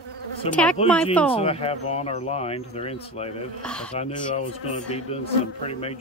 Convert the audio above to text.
So my blue jeans that I have on are lined, they're insulated, because I knew I was going to be doing some pretty major